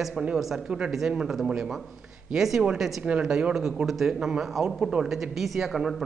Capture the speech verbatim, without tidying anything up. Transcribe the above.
பண்ணி ஒரு சர்க்யூட்டை டிசைன் பண்ணுறது மூலயமா ஏசி வோல்டேஜ் சிக்னலை டயோடுக்கு கொடுத்து நம்ம அவுட்புட் வோல்டேஜ் டிசியாக கன்வெர்ட்.